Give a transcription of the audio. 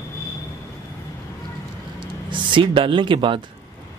Seed डालने के बाद।